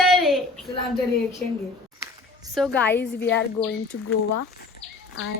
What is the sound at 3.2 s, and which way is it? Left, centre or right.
Speech, left.